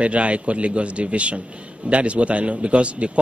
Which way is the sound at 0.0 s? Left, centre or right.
Right.